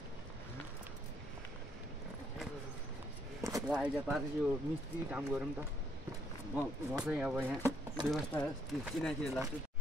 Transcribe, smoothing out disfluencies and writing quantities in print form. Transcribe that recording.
ल आइज पारस, यो मिस्त्री काम गरौँ त। म चाहिँ अब यहाँ व्यवस्था चिनातिर लाग्छु।